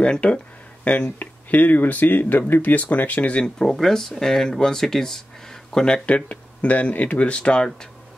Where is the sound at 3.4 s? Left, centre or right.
Centre.